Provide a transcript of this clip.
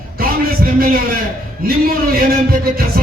Congress MLA ಅವರೇ, ನಿಮ್ಮೂರು ಏನೇನ್ ಬೇಕು ಕೆಲಸ.